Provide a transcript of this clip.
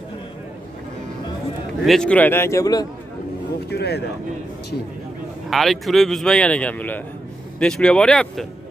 Necha kuraydan aka bular? Yo'q kurayda. Hali kurak buzmagan ekan bular. Necha pulga boryapti?